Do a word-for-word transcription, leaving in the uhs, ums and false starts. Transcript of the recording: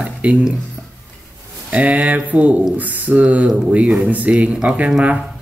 因 A 负五是为圆心，OK 吗？